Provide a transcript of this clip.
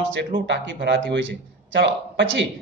જેટલું ટાંકી ભરાતી હોય છે. ચાલો, પછી.